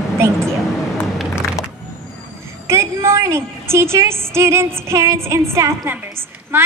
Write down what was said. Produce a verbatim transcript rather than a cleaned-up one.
Thank you. Good morning, teachers, students, parents, and staff members. My